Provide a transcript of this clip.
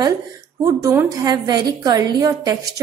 Who don't have very curly or textured.